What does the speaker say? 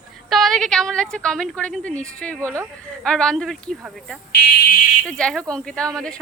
তো আমাদেরকে কেমন লাগছে কমেন্ট করে কিন্তু নিশ্চয়ই বলো, আমার বান্ধবীর কী ভাবে এটা। তো যাই হোক, অঙ্কিতাও আমাদের।